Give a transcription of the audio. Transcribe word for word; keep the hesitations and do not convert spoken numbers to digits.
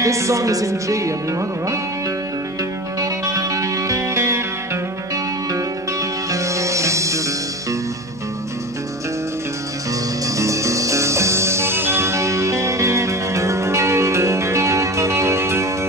This song is in G, everyone, all right?